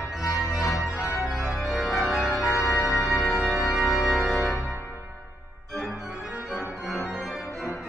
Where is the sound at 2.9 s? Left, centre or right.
Centre.